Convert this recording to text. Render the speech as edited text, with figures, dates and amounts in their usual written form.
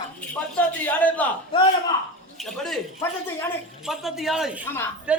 பட்டத்து யானைப்பா. ஏப்பா. எப்படி? பட்டத்து யானை. பட்டத்து யானை. ஆமா.